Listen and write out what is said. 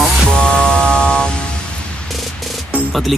पतली।